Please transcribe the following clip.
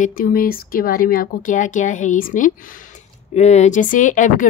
देती हूँ मैं इसके बारे में आपको क्या क्या है इसमें। जैसे।